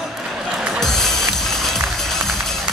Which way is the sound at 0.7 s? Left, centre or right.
Centre.